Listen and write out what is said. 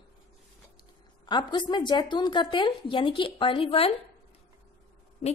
आपको इसमें जैतून का तेल यानी कि ऑलिव ऑयल।